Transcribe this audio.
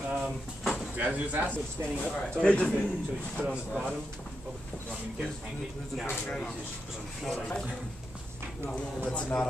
You guys just ask. So standing up. It's already fit, so you just put it on the bottom. You want me to get a pancake? No, you just put it on the bottom. It's not.